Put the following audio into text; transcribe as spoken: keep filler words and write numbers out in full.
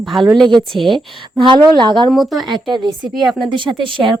ভালো লেগেছে। ভালো লাগার মতো একটা রেসিপি আপনাদের সাথে শেয়ার।